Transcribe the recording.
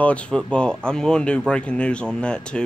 College football, I'm going to do breaking news on that too.